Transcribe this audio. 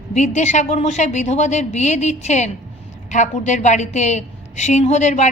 বিদ্যাসাগর মশাই বিধবাদের বিয়ে দিচ্ছেন। ঠাকুরদের বাড়িতে, সিংহদের বাড়িতে।